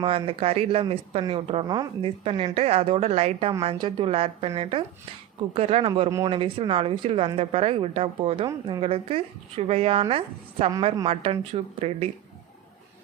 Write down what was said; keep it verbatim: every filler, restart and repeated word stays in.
அந்த கறியில் மிக்ஸ் பண்ணி விட்றணும். மிக்ஸ் பண்ணிவிட்டு அதோட லைட்டாக மஞ்சத்தூள் ஆட் பண்ணிவிட்டு குக்கரில் நம்ம ஒரு மூணு விசில் நாலு விசில் வந்த பிறகு விட்டால் போதும். உங்களுக்கு சுவையான summer mutton soup ready.